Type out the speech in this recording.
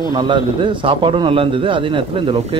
நல்லா இருந்தது, சாப்பாடும் நல்லா இருந்தது. அதே நேரத்தில் இந்த லொக்கேஷன்.